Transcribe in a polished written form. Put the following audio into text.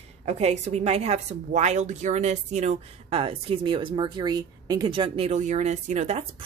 Okay, so we might have some wild Uranus, you know, excuse me, it was Mercury inconjunct natal Uranus. You know, that's